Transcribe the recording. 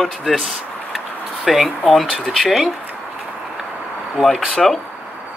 Put this thing onto the chain, like so.